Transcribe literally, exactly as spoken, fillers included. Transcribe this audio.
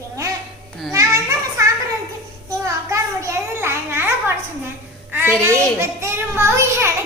நான் வந்து அங்க சாப்பிடுறதுக்கு நீங்க உட்கார முடியாது இல்ல, அதனால போட சொன்னேன். ஆனா சரி. இப்ப திரும்பவும் எனக்கு.